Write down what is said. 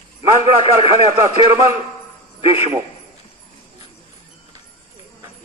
मांजरा कारखान्याचा चेअरमन देशमुख.